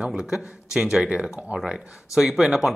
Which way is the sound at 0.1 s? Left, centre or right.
Centre.